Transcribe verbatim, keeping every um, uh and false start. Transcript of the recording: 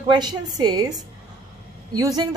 Question says, using